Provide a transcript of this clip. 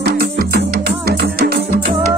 (no speech)